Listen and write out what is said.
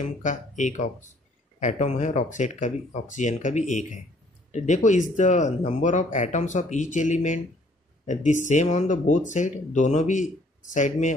का एक एटम है और ऑक्साइड का भी, ऑक्सीजन का भी एक है। तो देखो, is the number of atoms of each element the same on the both side, दोनों भी साइड में।